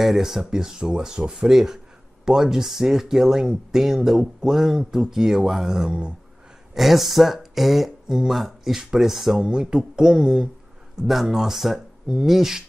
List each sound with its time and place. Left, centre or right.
0.0 s speech: centre
5.9 s speech: centre
6.7 s speech: centre
8.1 s speech: centre
9.4 s speech: centre